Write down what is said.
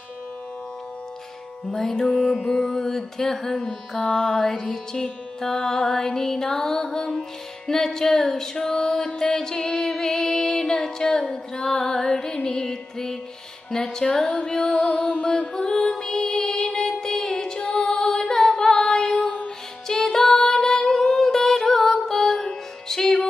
मनोबुद्ध्यहङ्कारचित्तानि नाहं न च श्रोतजिह्वे न च घ्राणनेत्रे न च व्योमभूमि न तेजो न वायु चिदानन्दरूप शिवो।